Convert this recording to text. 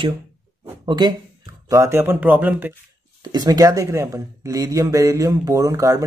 Okay, तो आते हैं अपन प्रॉब्लम पे। तो इसमें क्या देख रहे हैं अपन, lithium, beryllium, boron, carbon.